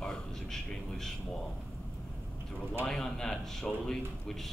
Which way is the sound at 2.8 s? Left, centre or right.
Centre.